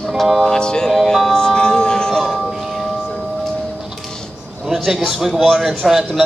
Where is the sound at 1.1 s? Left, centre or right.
Centre.